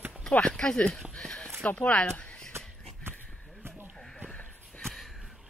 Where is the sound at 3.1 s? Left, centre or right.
Right.